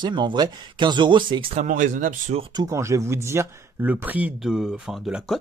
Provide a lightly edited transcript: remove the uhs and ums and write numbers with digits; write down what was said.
Mais en vrai, 15 euros, c'est extrêmement raisonnable, surtout quand je vais vous dire le prix de la cote.